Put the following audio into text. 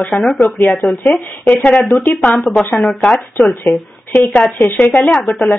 বসানোর প্রক্রিয়া চলছে। এছাড়া দুটি পাম্প বসানোর কাজ চলছে। সেই কাজ শেষ হয়ে গেলে আগরতলা।